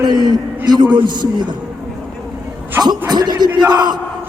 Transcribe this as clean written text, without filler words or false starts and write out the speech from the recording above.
이루고 있습니다. 총체적입니다.